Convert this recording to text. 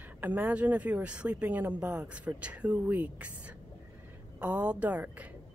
Imagine if you were sleeping in a box for 2 weeks, all dark.